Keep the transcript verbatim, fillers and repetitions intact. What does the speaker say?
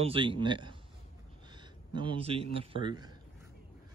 One's eating it. No one's eating the fruit.